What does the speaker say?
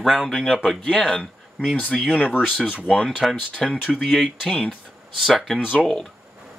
Rounding up again means the universe is 1 times 10 to the 18th seconds old.